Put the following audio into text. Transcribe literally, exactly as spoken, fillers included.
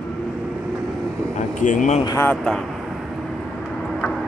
Aquí en Manhattan.